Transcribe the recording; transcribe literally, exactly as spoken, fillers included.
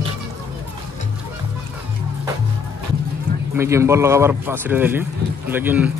ମୁଇଁ ଗିମ୍ବଲ ଲଗାବାର ପାସରି ଦେଲି, ଲେକିନ୍।